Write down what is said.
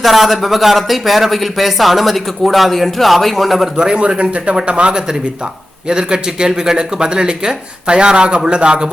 தராத விவகாரத்தை பேரவையில் பேச அனுமதிக்க கூடாது என்று அவை முன்னவர் துரைமுருகன் திட்டவட்டமாக தெரிவித்தார். எதிர்க்கட்சி கேள்விகளுக்கு பதிலளிக்க தயாராக உள்ளதாகவும்.